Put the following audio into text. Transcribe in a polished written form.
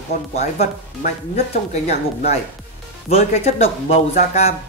Con quái vật mạnh nhất trong cái nhà ngục này với cái chất độc màu da cam.